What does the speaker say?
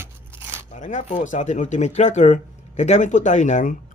Para nga po sa ating ultimate cracker, gagamit po tayo ng